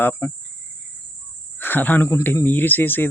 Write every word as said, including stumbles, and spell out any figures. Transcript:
పాపం. అలా అనుకుంటే మీరు చేసేది.